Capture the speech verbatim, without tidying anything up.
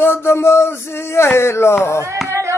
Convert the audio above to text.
Damboosiyo helo.